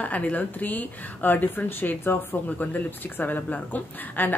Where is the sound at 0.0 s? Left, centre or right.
Left.